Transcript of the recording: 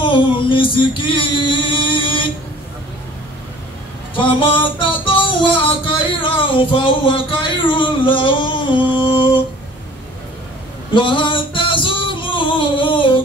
مسكين فمن تطوع خيرا فهو خير له وأن تصوموا.